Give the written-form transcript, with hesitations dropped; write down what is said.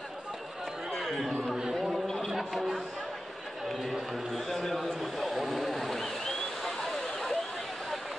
Number 4, 2 points. And number 7, 1 point.